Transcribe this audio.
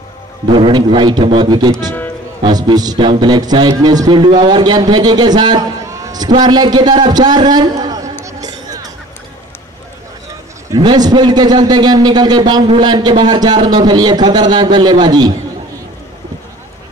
Running right about wicket, down the leg side, misfield हुआ और गेंद तेजी के साथ स्क्वायर लेग की तरफ 4 रन। मिसफील्ड के चलते गेंद निकल गई बाउंड्री लाइन के बाहर, 4 रनों के लिए खतरनाक बल्लेबाजी।